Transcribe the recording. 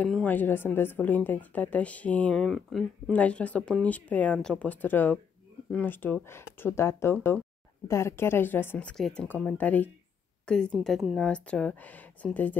Nu aș vrea să-mi dezvălui identitatea și nu aș vrea să o pun nici pe ea într-o postură, nu știu, ciudată. Dar chiar aș vrea să-mi scrieți în comentarii câți dintre dumneavoastră sunteți.